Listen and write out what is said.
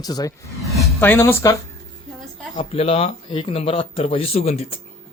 आहे. ताई नमस्कार. नमस्कार. आपल्याला एक नंबर अत्तर पाहिजे सुगंधित.